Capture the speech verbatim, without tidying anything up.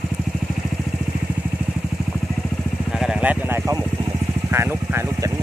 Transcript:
Hai cái đèn led ở đây có một, một hai nút hai nút chỉnh.